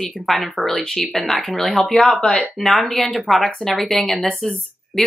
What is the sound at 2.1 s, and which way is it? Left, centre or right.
Speech, centre.